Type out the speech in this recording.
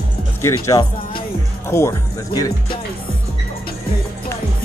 Let's get it, y'all. Core, let's get it.